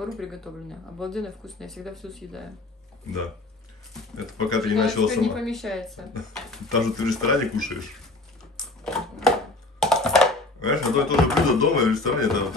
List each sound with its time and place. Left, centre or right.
0.0 s speech: centre
4.5 s speech: centre
8.5 s typewriter: centre
9.8 s computer keyboard: centre
10.8 s speech: centre